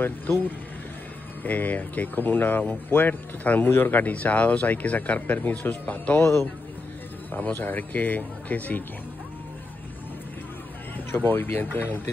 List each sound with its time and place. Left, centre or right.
1.4 s speech: left
7.3 s speech: left
11.1 s speech: left